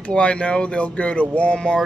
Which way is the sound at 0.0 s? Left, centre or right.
Centre.